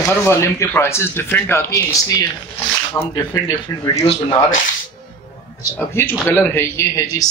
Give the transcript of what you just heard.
हर volume के prices different आती हैं, इसलिए हम different different videos बना रहे हैं। अच्छा, अब ये जो कलर है ये है जी।